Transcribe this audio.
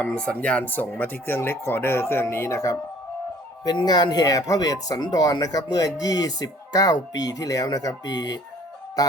ำสัญญาณส่งมาที่เครื่อง recorder เครื่องนี้นะครับ เป็นงานแห่พระเวสสันดรนะครับ เมื่อ 29 ปีที่แล้วนะครับ ปี ต